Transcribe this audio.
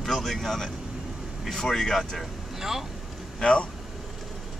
Building on it before you got there. No. No?